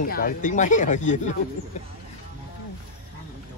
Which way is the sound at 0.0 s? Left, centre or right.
Left.